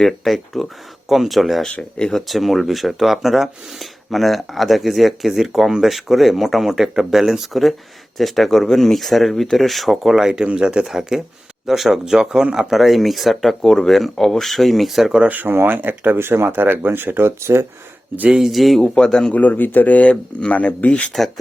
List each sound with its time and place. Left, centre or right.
0.0 s speech: centre
2.0 s speech: centre
2.2 s speech: centre
12.7 s speech: centre
15.3 s speech: right
15.5 s speech: right
17.4 s speech: right
18.3 s speech: centre
18.8 s speech: centre
19.3 s speech: left